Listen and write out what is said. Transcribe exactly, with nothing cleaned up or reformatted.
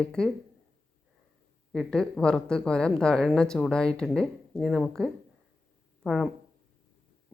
ഇട്ട് വറുത്ത് കോരാം. എണ്ണ ചൂടായിട്ടുണ്ട്. ഇനി നമുക്ക് പഴം.